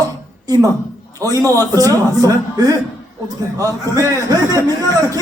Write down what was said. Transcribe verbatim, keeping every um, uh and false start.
今。 어, 이마 왔어요? 지금 왔어요? 예? 어떻게? 아, ごめん。 근데 みんなが。